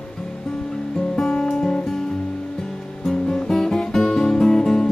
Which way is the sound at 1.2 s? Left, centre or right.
Left.